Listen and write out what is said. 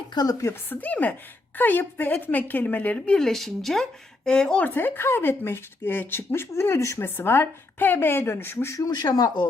Kalıp yapısı değil mi? Kayıp ve etmek kelimeleri birleşince ortaya kaybetmek çıkmış. Bir ünlü düşmesi var. PB'ye dönüşmüş, yumuşama olmuş.